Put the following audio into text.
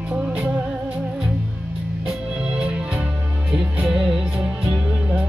Over. If there's a new love.